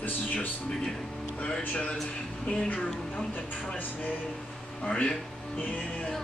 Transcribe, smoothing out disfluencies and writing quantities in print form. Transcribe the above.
This is just the beginning. All right, Chad. Andrew, I'm depressed, man. Are you? Yeah.